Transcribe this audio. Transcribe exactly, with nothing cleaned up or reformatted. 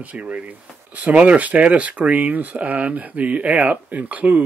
Rating. Some other status screens on the app include